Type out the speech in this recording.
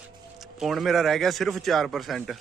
Phone मेरा रह गया सिर्फ 4%।